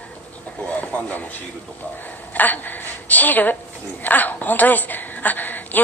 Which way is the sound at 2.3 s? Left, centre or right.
Left.